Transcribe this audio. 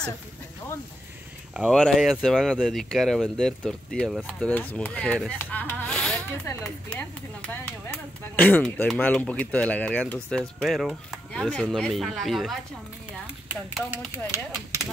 Ahora ellas se van a dedicar a vender tortillas, las tres mujeres. Ajá, a ver quién son los clientes, si nos van a llover, nos van a Estoy mal un poquito de la garganta ustedes, pero eso no me impide. Cantó mucho ayer.